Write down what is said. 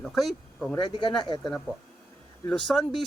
Okay? Kung ready ka na, eto na po. Luzon.